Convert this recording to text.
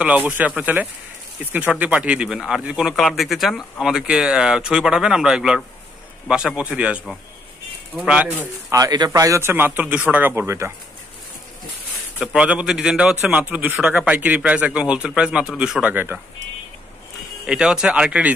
তাহলে অবশ্যই আপনার চাইলে স্ক্রিনশট দিয়ে পাঠিয়ে দিবেন। আর যদি কোনো কালার দেখতে চান আমাদেরকে ছবি পাঠাবেন, আমরা এগুলোর বাসায় পৌঁছে দিয়ে আসবো। প্রায় আর এটা প্রাইস হচ্ছে মাত্র 200 টাকা পড়বে এটা। তো প্রজাপতি ডিজাইনটা হচ্ছে মাত্র 200 টাকা পাইকারি প্রাইস, একদম হোলসেল প্রাইস মাত্র 200 টাকা এটা। এটা হচ্ছে আরেকটা।